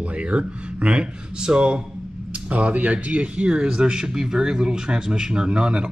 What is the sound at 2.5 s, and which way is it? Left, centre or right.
Speech, right.